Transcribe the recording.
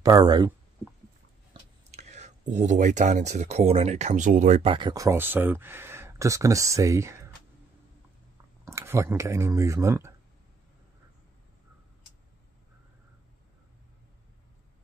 Burrow all the way down into the corner, and it comes all the way back across. So I'm just going to see if I can get any movement.